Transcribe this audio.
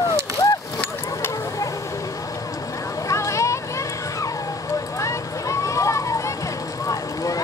Frau Eger, kommen Sie mit mir an den Bügel.